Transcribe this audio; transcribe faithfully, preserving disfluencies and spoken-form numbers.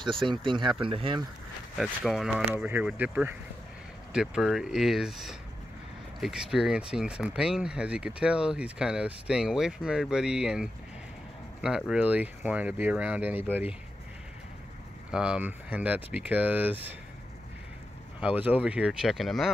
The same thing happened to him. That's going on over here with Dipper. Dipper is experiencing some pain, as you could tell. He's kind of staying away from everybody and not really wanting to be around anybody. Um, and that's because I was over here checking him out.